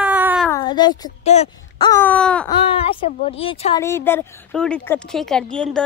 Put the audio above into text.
देख सकते हैं। ऐसे बोल रही है सारी इधर रूड़ी इकट्ठी कर दी।